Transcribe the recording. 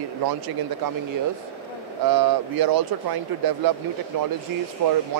Launching in the coming years. We are also trying to develop new technologies for